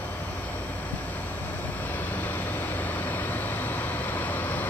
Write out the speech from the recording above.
(no speech)